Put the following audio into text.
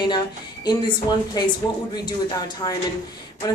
In this one place, what would we do with our time? And one of